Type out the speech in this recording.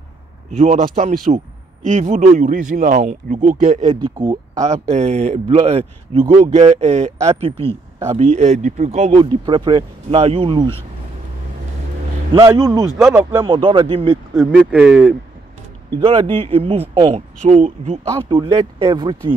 You understand me? So even though you reason now, you go get headache o, blood, you go get IPP, abi come go depress, na you lose. Na you lose. Lord of Lemon don already make, e don already move on. So you have to let everything.